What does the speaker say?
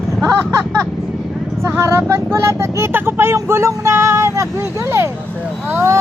Sa harapan ko lang, nakita ko pa yung gulong na nagwiggle eh. Oo.